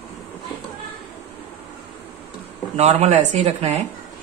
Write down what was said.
Normal ऐसे ही रखना है।